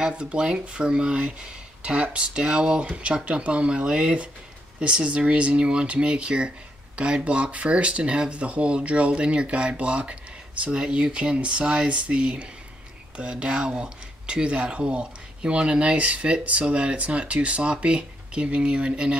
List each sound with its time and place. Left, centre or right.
0.1 s speech: right